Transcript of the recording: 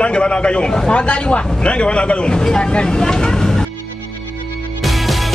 Nange banagayomba. Agaliwa. Nange banagayomba. Agali.